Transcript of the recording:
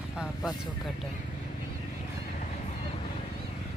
हा पाचवा काटा.